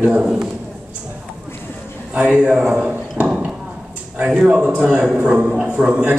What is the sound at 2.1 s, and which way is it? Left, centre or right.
A man's voice, centre.